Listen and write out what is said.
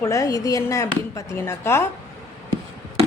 போல் இது என்ன அப்படின்னு பார்த்தீங்கன்னாக்கா.